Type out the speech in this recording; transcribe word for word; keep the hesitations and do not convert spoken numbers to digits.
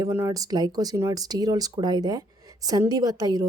Flavonoids, ಗ್ಲೈಕೋಸಿನಾಯ್ಡ್ಸ್, ಸ್ಟೀರೋಲ್ಸ್ ಕೂಡ ಇದೆ. ಸಂಧಿವಾತ ಇರೋ.